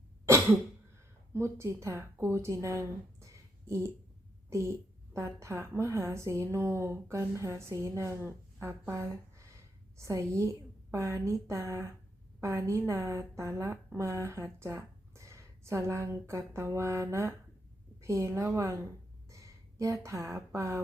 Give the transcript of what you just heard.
muccitha koci naṃ. Iti tattha mahāseno kaṇhasenaṃ apesayi, pāṇinā talamāhacca saraṃ katvāna bheravaṃ. Yathā